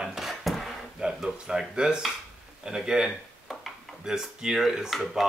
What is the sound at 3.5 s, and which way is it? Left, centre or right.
Dishes, centre.